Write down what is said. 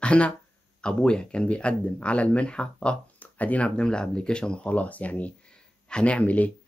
أنا ابويا كان بيقدم على المنحة، ادينا بنملى application وخلاص، يعني هنعمل إيه؟